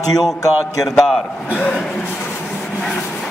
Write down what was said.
का किरदार।